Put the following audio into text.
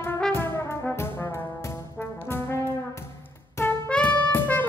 (no speech)